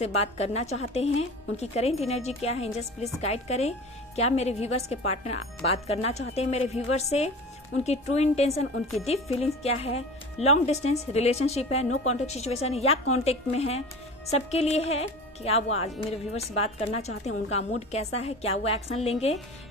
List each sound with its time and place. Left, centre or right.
0.0 s a woman's voice: left